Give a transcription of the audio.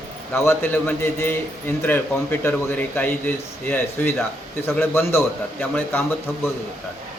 गावातील म्हणजे जे यंत्र, कॉम्प्युटर वगैरे काही जे हे आहे सुविधा, ते सगळे बंद होतात, त्यामुळे कामं ठप्प होतात.